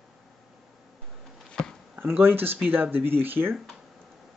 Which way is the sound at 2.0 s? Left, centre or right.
Right.